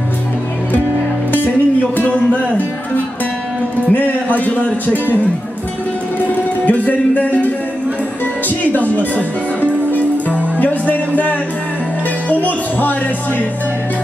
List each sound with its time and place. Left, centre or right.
1.3 s music: left
3.9 s speech: left
6.6 s music: left
8.9 s music: left
12.3 s speech: left